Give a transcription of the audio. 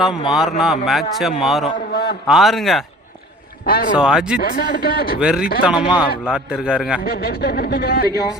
மாறினா மேட்சே மாறும். ஆறுங்க. ஸோ அஜித் வெறித்தனமாக விளாட்டு இருக்காருங்க.